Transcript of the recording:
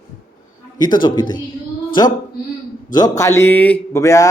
इथं झोप, इथं झोप, झोप खाली बब्या.